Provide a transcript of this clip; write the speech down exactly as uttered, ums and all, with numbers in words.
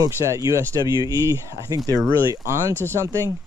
Folks at U S W E, I think they're really on to something.